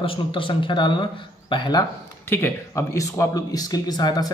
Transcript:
प्रश्नोत्तर संख्या डालना पहला, ठीक है। अब इसको आप लोग स्केल की सहायता से।